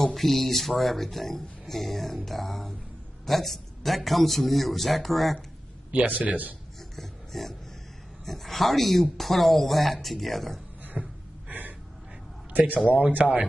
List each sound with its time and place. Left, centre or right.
0.0 s speech: centre
5.9 s a man's voice: right
7.0 s a sound: centre
8.3 s speech: centre
10.8 s a sound: right
12.5 s speech: right
12.9 s a man's voice: right